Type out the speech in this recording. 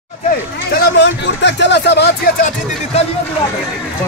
चला मोहनपुर तक चला, सब आज के चाची दीदी तलियो।